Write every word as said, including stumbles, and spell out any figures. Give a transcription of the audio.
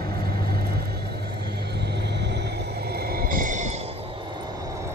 (no speech)